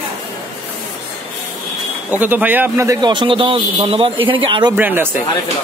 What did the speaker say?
ওকে, তো ভাইয়া আপনাদেরকে অসংখ্য ধন্যবাদ। এখানে কি আরো ব্র্যান্ড আছে?